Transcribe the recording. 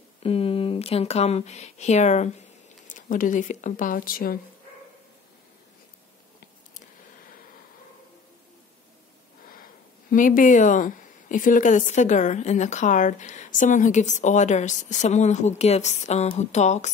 can come here. What do they feel about you? Maybe if you look at this figure in the card, someone who gives orders, someone who gives, who talks.